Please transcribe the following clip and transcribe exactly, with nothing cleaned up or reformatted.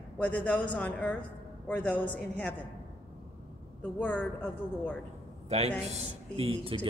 whether those on earth or those in heaven. The word of the Lord. Thanks, Thanks be to